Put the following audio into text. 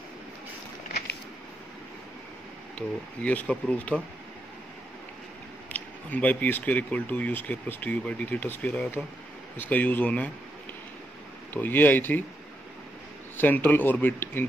तो ये उसका प्रूफ था, 1 by p square equal to u square plus d u by d theta square आया था, इसका यूज़ होना है। तो ये आई थी central orbit in.